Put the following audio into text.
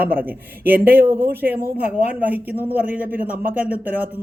പറഞ്ഞ്. എന്റെ യോഗവും ക്ഷേമവും ഭഗവാൻ വഹിക്കുന്നു എന്ന് പറഞ്ഞു കഴിഞ്ഞാൽ പിന്നെ നമുക്കതിന്റെ ഉത്തരവാദിത്വം.